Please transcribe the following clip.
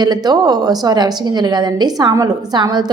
Sorry అవిసె గింజలు కాదండి, సామలతో.